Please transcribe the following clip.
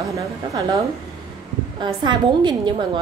Hình nó rất là lớn. Size 4.000 nhưng mà ngoại.